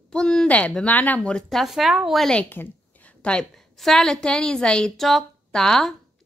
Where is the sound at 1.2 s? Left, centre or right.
Left.